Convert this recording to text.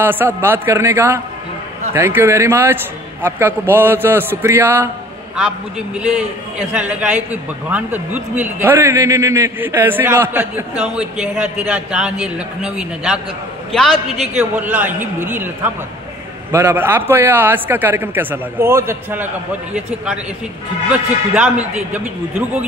साथ बात करने का। Thank you very much, आपका बहुत शुक्रिया। आप मुझे मिले, ऐसा लगा है कोई भगवान का दूत मिल गया। अरे नहीं नहीं नहीं नहीं, ऐसी बात। देखता हूँ चेहरा तेरा चांद, ये लखनवी नजाकत, क्या तुझे के वल्लाही मेरी लताफत। बराबर। आपको यह आज का कार्यक्रम कैसा लगा? बहुत अच्छा लगा, बहुत ऐसे कार्य, ऐसी खिदमत से खुदा मिलती है। जब भी बुजुर्गों की।